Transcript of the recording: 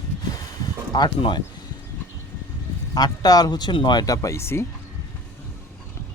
8 9, 8টা আর হচ্ছে 9টা পাইছি।